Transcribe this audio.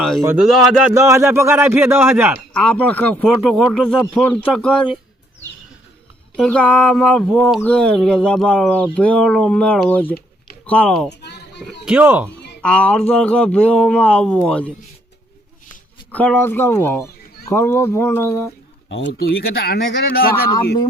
પણ 10,000, 10,000 પગાર આપીએ, 10,000. આપણે ખોટું ખોટું તો ફોન તો કરી એ કે આ મારો ફોન કે તમારો ભેળનો મેળ હોય છે કરો. કયો? આ અડધો કે ભેળમાં આવવું હોય છે, ખરો કરવો કરવો ફોન. હું તું એ કરતા આને કરે 10,000 રૂપિયા.